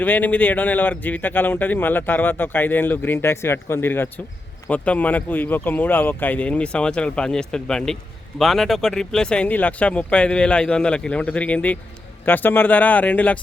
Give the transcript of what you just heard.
28 ఏడో నెల వరకు జీవితకాలం ఉంటుంది. మళ్ళీ తర్వాత ఒక 5 ఏళ్ళు గ్రీన్ ట్యాక్సీ కట్టుకొని తిరగచ్చు. మొత్తం మనకు ఇవి ఒక 3, అవి ఒక 5, 8 సంవత్సరాలు పనిచేస్తుంది బండి. బానట్ ఒకటి రిప్లేస్ అయింది. 1,35,500 కిలోమీటర్ తిరిగింది. కస్టమర్ ధర 2.